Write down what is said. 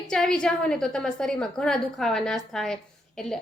ચાવી જાહો ને તો તમારા શરીરમાં ઘણા દુખાવા નાશ થાય. એટલે.